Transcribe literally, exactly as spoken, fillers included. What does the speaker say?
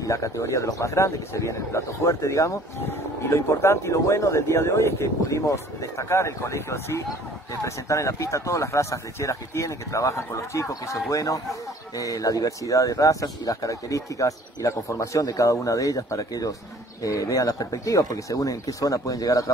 Y la categoría de los más grandes, que se viene el plato fuerte, digamos. Y lo importante y lo bueno del día de hoy es que pudimos destacar el colegio así, eh, presentar en la pista todas las razas lecheras que tiene, que trabajan con los chicos, que eso es bueno, eh, la diversidad de razas y las características y la conformación de cada una de ellas para que ellos eh, vean la perspectiva, porque según en qué zona pueden llegar a trabajar.